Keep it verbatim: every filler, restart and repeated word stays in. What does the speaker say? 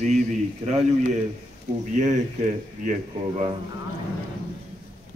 Živi i kraljuje u vijeke vjekova.